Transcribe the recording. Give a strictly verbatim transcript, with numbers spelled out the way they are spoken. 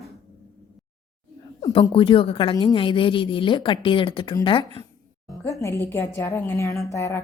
അപ്പം കുരുവൊക്കെ കളഞ്ഞ് ഞാൻ ഇതേ രീതിയിൽ കട്ട് ചെയ്തെടുത്തിട്ടുണ്ട്. നമുക്ക് നെല്ലിക്ക അച്ചാർ എങ്ങനെയാണ് തയ്യാറാക്കുന്നത്?